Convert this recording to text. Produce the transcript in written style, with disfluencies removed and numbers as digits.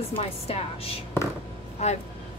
This is my stash. I've